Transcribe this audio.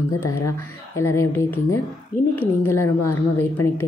உங்கள் தாரா. எல்லோரும் எப்படி இருக்கீங்க? இன்றைக்கி நீங்களாம் ரொம்ப ஆர்வமாக வெயிட் பண்ணிக்கிட்டே.